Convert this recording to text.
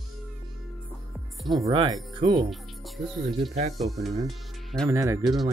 All right, cool. This was a good pack opening, man. I haven't had a good one like